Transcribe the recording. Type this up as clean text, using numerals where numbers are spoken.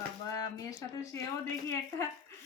বাবা, মেয়ের সাথে সেও দেখি একটা।